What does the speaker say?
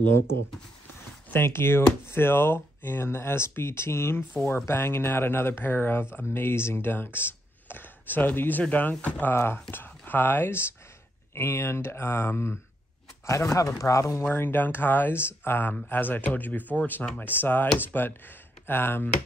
Local. Thank you, Phil and the SB team, for banging out another pair of amazing Dunks. So these are Dunk Highs, and I don't have a problem wearing Dunk Highs. As I told you before, it's not my size, but